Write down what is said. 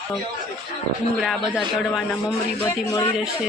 ભૂંગળા બધા તળવાના, મમરી બધી મળી રહેશે.